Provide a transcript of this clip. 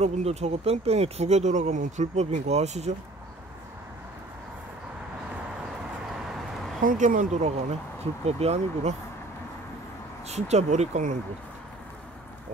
여러분들 저거 뺑뺑이 두 개 돌아가면 불법인 거 아시죠? 한 개만 돌아가네. 불법이 아니구나. 진짜 머리 깎는 곳.